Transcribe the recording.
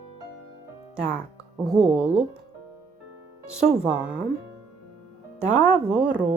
Так, голуб, сова та ворона.